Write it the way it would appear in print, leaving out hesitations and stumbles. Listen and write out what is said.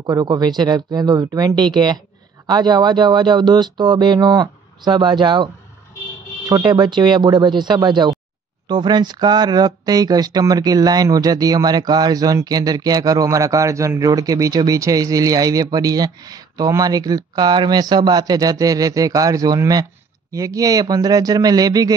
रुको रुको, फिर से रखते हैं तो 20K। आ जाओ आ जाओ आ जाओ दोस्तों बहनों, सब आ जाओ, छोटे बच्चे हो या बूढ़े बच्चे सब आ जाओ। तो फ्रेंड्स कार रखते ही कस्टमर की लाइन हो जाती है हमारे कार जोन के अंदर। क्या करो, हमारा car zone road के बीचों बीच है, इसीलिए हाईवे पर ही है। तो हमारी कार में सब आते जाते रहते हैं कार जोन में। ये क्या, ये 15,000 में ले भी गए।